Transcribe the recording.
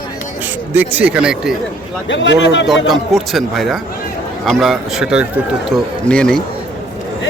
দেখছি এখানে একটি গরুর দরদাম করছেন ভাইরা, আমরা সেটার একটু তথ্য নিয়ে নেই।